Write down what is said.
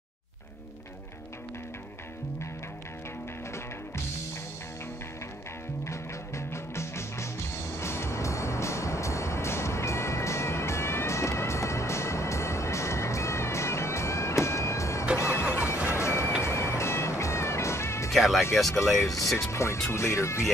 Cadillac Escalade is a 6.2 liter V8.